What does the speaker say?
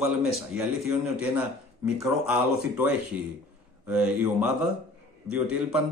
Βάλε μέσα. Η αλήθεια είναι ότι ένα μικρό άλλοθι το έχει η ομάδα, διότι έλειπαν.